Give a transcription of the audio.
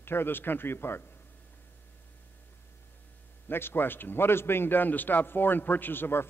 Tear this country apart. Next question. What is being done to stop foreign purchase of our